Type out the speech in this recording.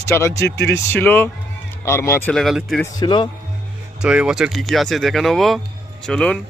চ্যাটার্জি 30 ছিল আর মা ছেলেকালীর 30 ছিল। তো এবছর কি কি আছে দেখে নেবো, চলুন।